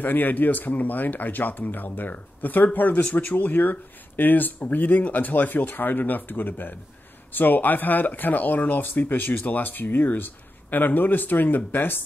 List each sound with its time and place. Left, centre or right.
0.0 s speech: left